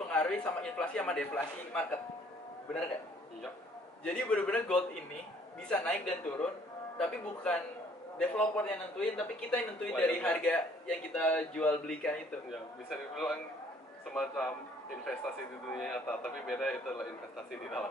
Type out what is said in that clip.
Dipengaruhi sama inflasi sama deflasi market. Benar nggak? Iya. Jadi benar-benar gold ini bisa naik dan turun, tapi bukan developer yang nentuin, tapi kita yang nentuin dari harga yang kita jual belikan itu. Ya, bisa dibilang semacam investasi di dunia nyata, tapi beda itu adalah investasi di dalam.